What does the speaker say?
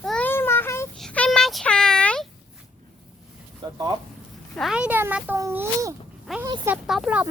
เฮ้ย มาให้มาใช้ Stop. มาให้เดินมาตรงนี้ ไม่ให้ stop หรอก.